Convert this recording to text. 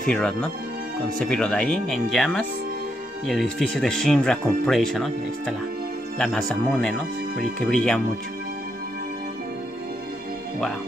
Sephiroth, ¿no? Con Sephiroth ahí en llamas. Y el edificio de Shinra Corporation, ¿no? Y ahí está la Masamune, ¿no? Que brilla mucho. Wow.